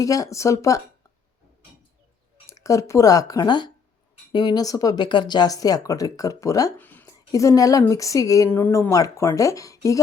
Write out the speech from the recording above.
ಈಗ ಸ್ವಲ್ಪ ಕರ್ಪೂರ ಹಾಕೋಣ. ನೀವು ಇನ್ನೂ ಸ್ವಲ್ಪ ಬೇಕಾದ್ರೆ ಜಾಸ್ತಿ ಹಾಕ್ಕೊಳ್ರಿ ಕರ್ಪೂರ. ಇದನ್ನೆಲ್ಲ ಮಿಕ್ಸಿಗೆ ನುಣ್ಣಗೆ ಮಾಡಿಕೊಂಡೆ. ಈಗ.